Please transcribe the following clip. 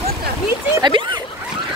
Abi.